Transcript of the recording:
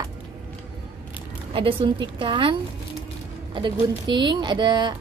Ada suntikan, ada gunting, ada